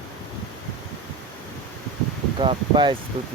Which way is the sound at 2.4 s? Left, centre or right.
Centre.